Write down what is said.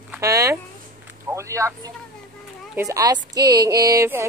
Huh? What was he asking? He's asking if